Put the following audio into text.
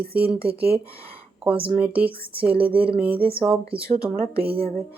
Medicine থেকে cosmetics, ছেলেদের মেয়েদের সব কিছু তোমরা পেয়ে যাবে।